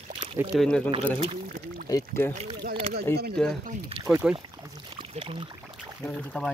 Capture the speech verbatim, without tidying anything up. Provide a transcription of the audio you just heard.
এইটা বাইন মাছ বন্ধুরা দেখুন, এইটা এইটা কই কই।